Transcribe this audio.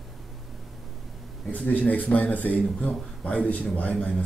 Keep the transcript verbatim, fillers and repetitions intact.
X 대신에 x-a 넣고요. Y 대신에 y.